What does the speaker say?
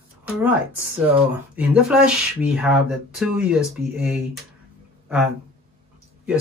Alright, so in the flesh, we have the two USB-A.